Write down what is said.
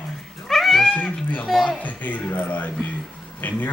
There seems to be a lot to hate about ID, and nearly.